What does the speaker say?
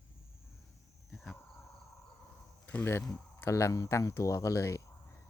นะครับ ทุเรียนกำลังตั้งตัวก็เลย